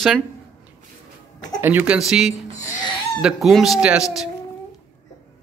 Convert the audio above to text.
And you can see the Coombs test.